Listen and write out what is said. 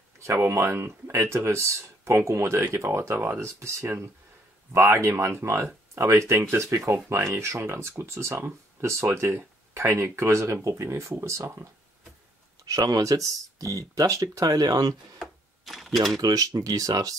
Ich habe auch mal ein älteres Bronco-Modell gebaut, da war das ein bisschen vage manchmal. Aber ich denke, das bekommt man eigentlich schon ganz gut zusammen. Das sollte keine größeren Probleme verursachen. Schauen wir uns jetzt die Plastikteile an. Hier am größten Gießass.